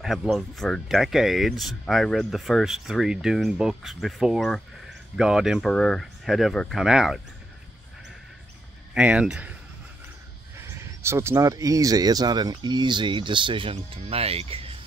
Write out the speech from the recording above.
Have loved for decades. I read the first three Dune books before God Emperor had ever come out. And so it's not easy. It's not an easy decision to make.